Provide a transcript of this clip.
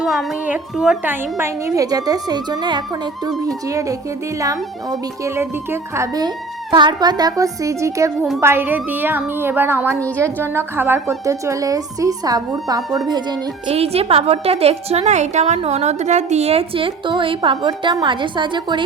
আমি একটুও টাইম পাইনি ভেজাতে, সেই জন্য এখন একটু ভিজিয়ে রেখে দিলাম, ও বিকেলের দিকে খাবে। তারপর দেখো শ্রীজিকে ঘুম পাইরে দিয়ে আমি এবার আমার নিজের জন্য খাবার করতে চলে এসেছি। সাবুর পাঁপড় ভেজে নিচ্ছি। এই যে পাঁপড়টা দেখছো না, এটা আমার ননদরা দিয়েছে। তো এই পাঁপড়টা মাঝে সাঝে করে।